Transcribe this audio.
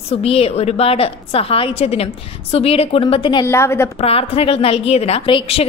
സുബിയെ ഒരുപാട് സഹായിച്ചതിനും സുബിയുടെ കുടുംബത്തിന് എല്ലാവിധ പ്രാർത്ഥനകൾ നൽകിയതിന് പ്രേക്ഷകർ.